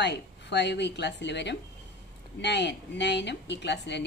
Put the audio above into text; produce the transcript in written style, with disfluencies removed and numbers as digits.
5 5 ഈ ക്ലാസ്സിൽ വരും. 9 9ഉം ഈ ക്ലാസ്സിൽ തന്നെ.